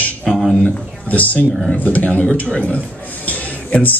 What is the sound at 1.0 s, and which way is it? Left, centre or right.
A man's voice, left.